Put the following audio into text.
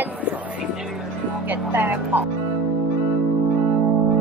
Android 嘅 demo。